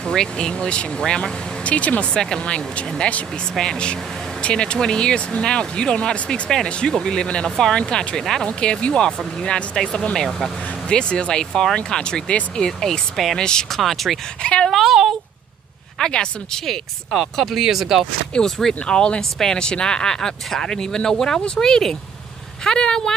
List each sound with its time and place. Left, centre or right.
0.0 s speech: centre
1.6 s speech: left
2.1 s speech: centre
6.9 s speech: centre
8.2 s speech: centre
8.5 s speech: centre
13.1 s speech: centre
13.4 s speech: centre
13.7 s speech: centre
14.4 s speech: centre
14.7 s a sound: centre
16.0 s speech: centre
17.1 s speech: centre
18.3 s speech: centre